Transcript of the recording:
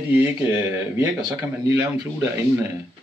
De ikke virker, så kan man lige lave en flue derinde.